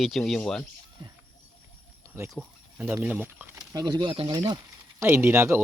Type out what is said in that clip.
Yung iyong kuwan. Aray ko, ang dami lamok. Bago siguro atang na. Ay, hindi naga.